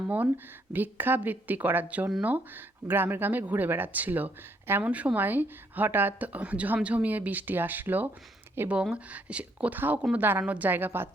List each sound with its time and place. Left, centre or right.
0.7 s speech: right
4.8 s speech: right
8.7 s speech: centre; by 10.4 s right
10.4 s speech: right
10.7 s speech: right